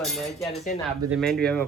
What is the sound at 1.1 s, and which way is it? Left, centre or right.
Speech, centre.